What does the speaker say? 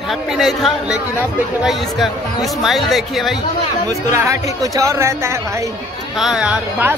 Happy नहीं था, लेकिन आप देखिए भाई इसका स्माइल देखिए भाई, मुस्कुराहट ही कुछ और रहता है भाई। हाँ यार।